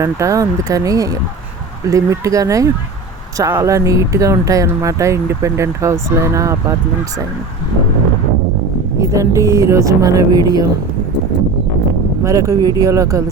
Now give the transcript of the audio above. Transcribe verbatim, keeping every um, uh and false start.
అంట. అందుకని లిమిట్గానే చాలా నీట్గా ఉంటాయి అన్నమాట ఇండిపెండెంట్ హౌస్లైనా అపార్ట్మెంట్స్ అయినా. ఇదండి ఈరోజు మన వీడియో. మరొక వీడియోలో కలుద్దాం.